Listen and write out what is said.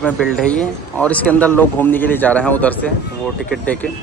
में बिल्ड है ये, और इसके अंदर लोग घूमने के लिए जा रहे हैं उधर से वो टिकट दे के।